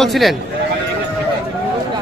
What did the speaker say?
বলছিলেন?